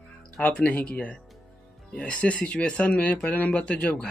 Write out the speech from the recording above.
आपने ही किया है। ऐसे सिचुएशन में पहले नंबर तो जब।